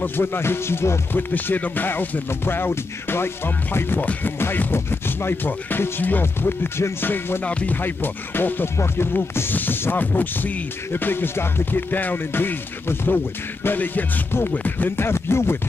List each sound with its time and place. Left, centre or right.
0.0 s music: left
1.3 s music: left
13.7 s speech: left
15.0 s music: left